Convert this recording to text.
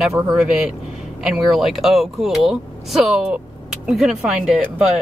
Never heard of it, and we were like, oh, cool. So we couldn't find it, but.